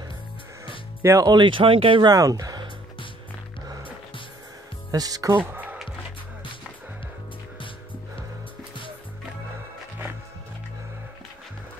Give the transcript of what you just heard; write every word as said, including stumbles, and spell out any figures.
Yeah, Ollie, try and go round. This is cool.